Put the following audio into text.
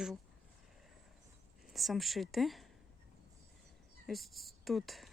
Самшити. Ось тут.